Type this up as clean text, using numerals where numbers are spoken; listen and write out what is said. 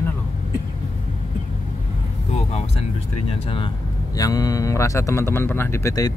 Loh. Tuh kawasan industrinya di sana. Yang merasa teman-teman pernah di PT.